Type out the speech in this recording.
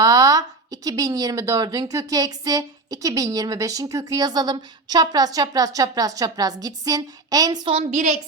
2024'ün kökü eksi 2025'in kökü yazalım. Çapraz çapraz çapraz çapraz gitsin. En son 1 eksi.